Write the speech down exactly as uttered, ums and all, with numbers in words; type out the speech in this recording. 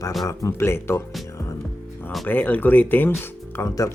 Para kumpleto. Yan. Okay, algorithms, counter.